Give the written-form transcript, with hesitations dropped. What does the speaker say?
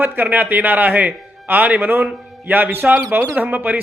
करण्यात येणार आहे. आणि म्हणून या विशाल बौद्ध धम्म परिषद.